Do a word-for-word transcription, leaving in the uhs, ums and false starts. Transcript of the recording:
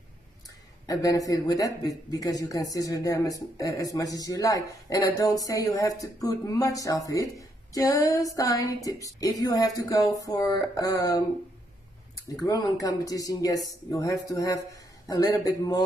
A benefit with that, because you can scissor them as, as much as you like. And I don't say you have to put much of it, just tiny tips. If you have to go for um, the grooming competition, yes, you have to have a little bit more.